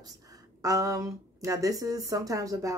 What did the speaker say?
Now this is sometimes about